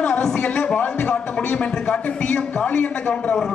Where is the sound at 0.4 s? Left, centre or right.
Left.